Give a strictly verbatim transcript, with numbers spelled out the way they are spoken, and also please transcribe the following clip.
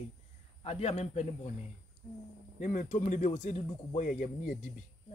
Adeɛ a mempɛ ne bɔne. Ne metɔ mu no bi a wɔ sɛ de duku bɔ yɛ yam ne yɛdi bi.